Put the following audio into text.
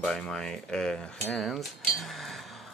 By my hands.